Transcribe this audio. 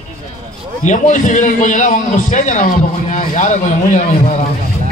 MOC வீரர்கள் கொஞ்சம் எல்லாம் வாங்க, ஸ்டேஜ் வாங்க. கொஞ்சம் யாரை கொஞ்சம் மூஞ்சி கொஞ்சம் பாருங்க.